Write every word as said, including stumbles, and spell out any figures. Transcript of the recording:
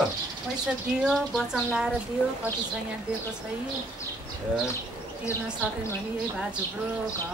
पैसा दियो, वचन लाएर दियो, कति छ यहाँ दिएको छैन। तिर्न सकेन भने यही भए झुप्रो घर।